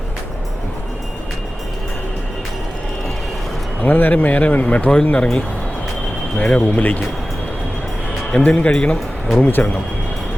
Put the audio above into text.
അങ്ങനെ നേരെ മെട്രോയിൽ നിന്നിറങ്ങി നേരെ റൂമിലേക്ക്. എന്തെങ്കിലും കഴിക്കണം, റൂമിൽ ചെല്ലണം.